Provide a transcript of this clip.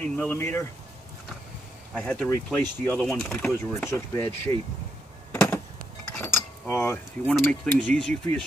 Millimeter. I had to replace the other ones because they were in such bad shape. If you want to make things easy for yourself,